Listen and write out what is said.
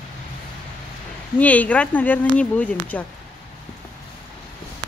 Не, играть, наверное, не будем, Чак.